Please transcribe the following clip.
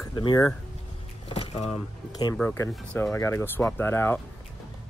The mirror, it came broken, so I got to go swap that out.